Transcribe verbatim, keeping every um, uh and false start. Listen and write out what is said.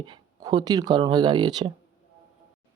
ক্ষতির কারণ হয়ে দাঁড়িয়েছে।